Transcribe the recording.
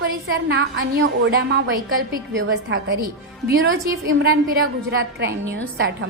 પરિસરના અન્ય ઓરડામાં વૈકલ્પિક વ્યવસ્થા કરી. Bureau chief Imran Pira, Gujarat crime news, Sathamba.